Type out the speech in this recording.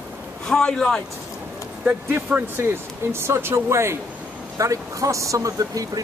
Highlight the differences in such a way that it costs some of the people.